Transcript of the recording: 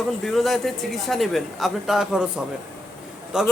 যখন বিভিন্ন জায়গা থেকে চিকিৎসা নেবেন, আপনার টাকা খরচ হবে। তবে।